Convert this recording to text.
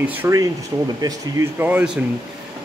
And just all the best to you guys, and